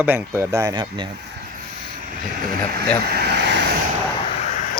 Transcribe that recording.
แบ่งเปิดได้นะครับเนี่ยครับ ดูนะครับเนี่ยครับ